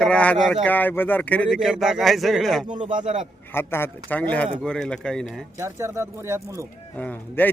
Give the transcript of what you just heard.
11,000. काय बाजार खरेदी करता काय सगळ्या? म्हणलो बाजारात. हात हात चांगले हात, गोरेला काही नाही. चार चार दात गोरे हात म्हणलो. हा, द्यायचे.